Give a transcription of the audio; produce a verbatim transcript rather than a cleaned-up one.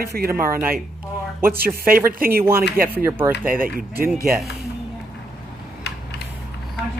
For you tomorrow night. What's your favorite thing you want to get for your birthday that you didn't get?